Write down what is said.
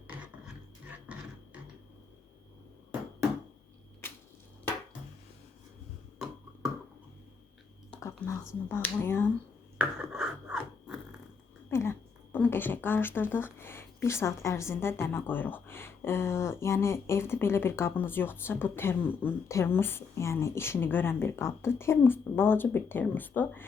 Qabın ağzını bağlayın. Belə. Bunu qəşəng qarışdırdıq. 1 saat ərzində dəmə qoyuruq. Yəni evdə belə bir qabınız yoxdursa, bu termos, yəni işini görən bir qabdır. Termosdur, balaca bir termosdur.